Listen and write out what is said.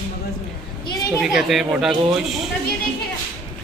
इसको भी कहते हैं मोटा गोश्त।